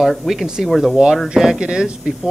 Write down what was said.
We can see where the water jacket is.